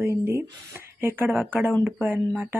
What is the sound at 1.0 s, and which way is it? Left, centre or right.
A woman's voice, right.